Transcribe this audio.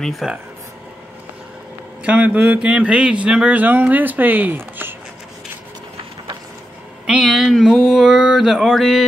25. Comic book and page numbers on this page. And more the artist.